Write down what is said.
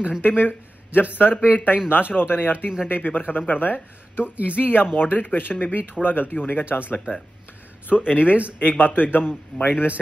घंटे में जब सर पे टाइम नाच रहा होता है ना यार, 3 घंटे में पेपर खत्म करना है, तो इजी या मॉडरेट क्वेश्चन में भी थोड़ा गलती होने का चांस लगता है। सो एनीवेज, एक बात तो एकदम माइंड में।